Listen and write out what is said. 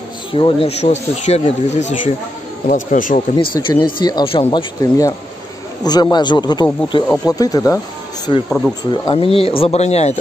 Сьогодні 6 червня 2021 року. Місто Чернівці, Ашан, бачите, я вже майже от готов бути оплатити, да, свою продукцію, а мені забороняють.